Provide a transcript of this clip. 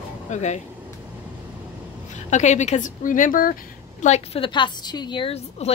Okay. Okay, because remember, like for the past 2 years,